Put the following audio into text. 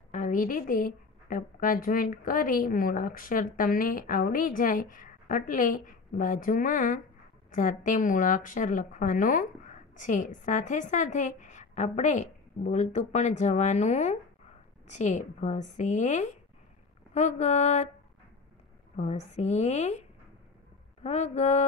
આવી રીતે ટપકા જોઈન્ટ કરી મૂળાક્ષર તમને આવડી જાય એટલે બાજુમાં જાતે મૂળાક્ષર લખવાનો છે. સાથે સાથે આપણે બોલતું પણ જવાનું છે. ભસે ભગત, ભસે ભગત.